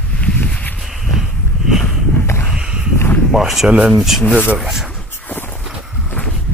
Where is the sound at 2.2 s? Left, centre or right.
Left.